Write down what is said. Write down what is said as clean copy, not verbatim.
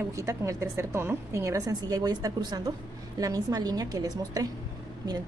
Agujita con el tercer tono en hebra sencilla y voy a estar cruzando la misma línea que les mostré. Miren,